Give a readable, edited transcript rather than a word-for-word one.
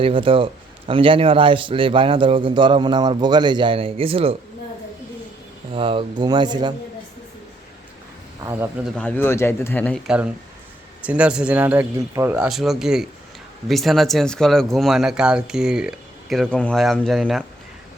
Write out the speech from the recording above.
তো আমি জানি ওরা আসলে বায়না ধরবো, কিন্তু ওরা মনে হয় আমার বোগালেই যায় নাই, গেছিলো। হ্যাঁ, ঘুমাইছিলাম। আর আপনাদের ভাবিও যাইতে দেয় নাই, কারণ চিন্তা করছে যে না একদিন পর আসলে কি বিছানা চেঞ্জ করলে ঘুমায় না, কার কি কীরকম হয় আমি জানি না।